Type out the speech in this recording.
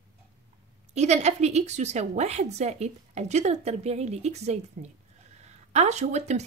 إذا f ل x يساوي 1 زائد الجذر التربيعي ل x زائد 2. H هو التمثيل.